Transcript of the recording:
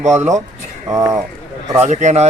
హైదరాబాద్లో రాజకీయ.